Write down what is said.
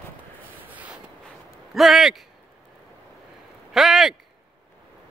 Come here, Hank! Hank!